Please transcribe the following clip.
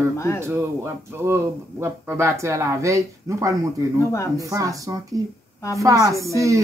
kouto, w ap batay avè l. Nou pral montre nou yon fason ki fasil.